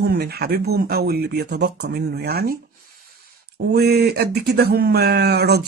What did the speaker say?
من حبيبهم أو اللي بيتبقى منه يعني، وقد كده هم راضيين.